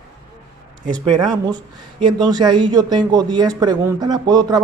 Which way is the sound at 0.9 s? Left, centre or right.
Centre.